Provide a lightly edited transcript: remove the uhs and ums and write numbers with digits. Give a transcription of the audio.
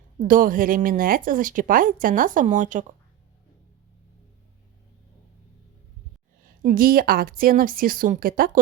Довгий ремінець защіпається на замочок. Діє акція на всі сумки та